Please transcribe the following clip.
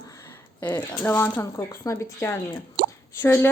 Lavantanın kokusuna bit gelmiyor. Şöyle.